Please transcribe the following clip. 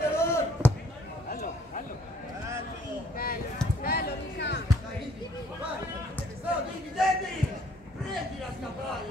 Bello, bello, Luca. Vai! No, devi! Prendila sta palla!